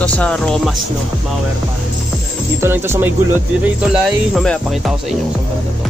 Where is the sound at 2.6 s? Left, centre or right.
Centre.